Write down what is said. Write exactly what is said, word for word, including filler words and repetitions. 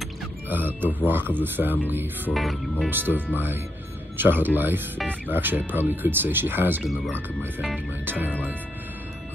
Uh, the rock of the family for most of my childhood life. If, actually, I probably could say she has been the rock of my family my entire life.